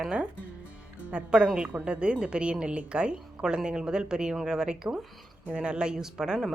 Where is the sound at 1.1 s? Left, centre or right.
Centre.